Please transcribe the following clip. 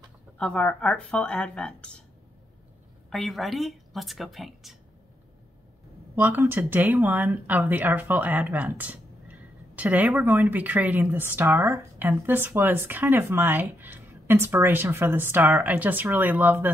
Of our Artful Advent. Are you ready? Let's go paint. Welcome to day one of the Artful Advent. Today we're going to be creating the star, and this was kind of my inspiration for the star. I just really love this.